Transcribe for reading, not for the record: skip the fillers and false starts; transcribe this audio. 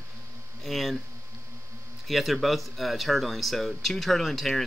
And yet they're both turtling, so two turtling Terrans.